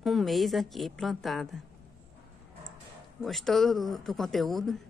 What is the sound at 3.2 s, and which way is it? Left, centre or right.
A woman's voice, centre.